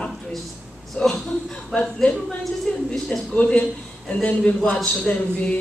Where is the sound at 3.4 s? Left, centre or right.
Left.